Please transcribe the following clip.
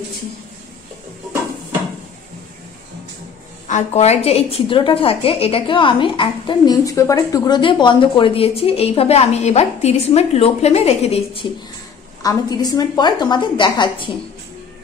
আর কড়াইয়ের যে এই ছিদ্রটা থাকে এটাকেও আমি একটা নিউজ পেপারের টুকরো দিয়ে বন্ধ করে দিয়েছি। এইভাবে আমি এবার 30 মিনিট লো ফ্লেমে রেখে দিচ্ছি। আমি 30 মিনিট পরে তোমাদের দেখাচ্ছি।